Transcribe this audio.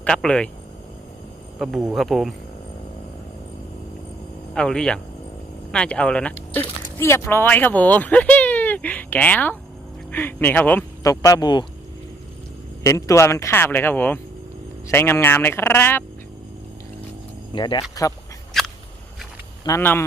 กับเลย ปลาบูครับผม เอาหรือยัง น่าจะเอาแล้วนะเรียบร้อยครับผม แก้ว นี่ครับผม ตกปลาบู เห็นตัวมันคาบเลยครับผม ใช้งามๆเลยครับ เดี๋ยวครับ แนะนำ